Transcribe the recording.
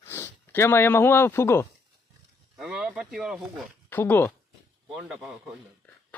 કેમાં એમાં શું આવે? ફુગો. હવે 25 વાળો ફુગો. ફુગો. કોન્ડા પાવ કોન્ડા.